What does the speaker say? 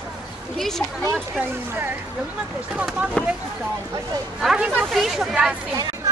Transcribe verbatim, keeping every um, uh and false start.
Kiša, Svašta ima. Jel imate, šta vam fali vrećica ovdje? A imate kišobran.